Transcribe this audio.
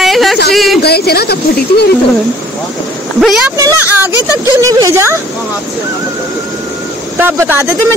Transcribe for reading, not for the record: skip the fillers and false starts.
साक्षी गए थे ना तब फटी थी मेरी तो। भैया आपने ना आगे तक क्यों नहीं भेजा? तो आप बता देते मैं।